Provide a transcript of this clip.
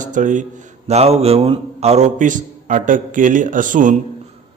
घटनास्थळी धाव घेऊन आरोपीस अटक केली असून.